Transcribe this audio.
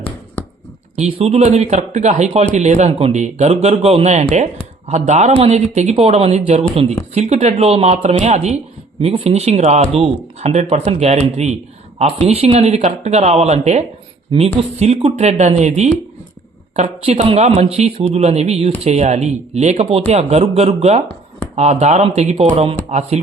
ఈ సూదులు అనేవి కరెక్ట్గా హై క్వాలిటీ లేదనుకోండి, గరుగ్గా ఉన్నాయంటే ఆ దారం అనేది తెగిపోవడం అనేది జరుగుతుంది. సిల్క్ థ్రెడ్లో మాత్రమే అది మీకు ఫినిషింగ్ రాదు, 100% గ్యారంటీ. ఆ ఫినిషింగ్ అనేది కరెక్ట్గా రావాలంటే మీకు సిల్క్ థ్రెడ్ అనేది ఖచ్చితంగా మంచి సూదులు అనేవి యూజ్ చేయాలి. లేకపోతే ఆ గరుగ్గా ఆ దారం తెగిపోవడం, ఆ సిల్క్.